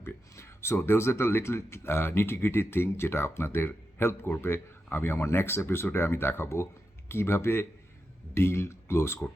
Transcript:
So those are the little nitty-gritty thing যেটা আপনাদের help করবে। আমি আমার নেক্সট এপিসোডে আমি দেখাবো কিভাবে ডিল ক্লোজ করতে।